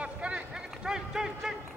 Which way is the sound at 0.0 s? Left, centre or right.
Right.